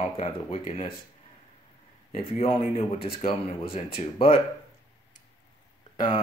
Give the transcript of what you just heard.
All kinds of wickedness. If you only knew what this government was into. But